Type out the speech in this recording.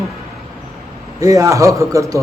એ આ હક કરતો.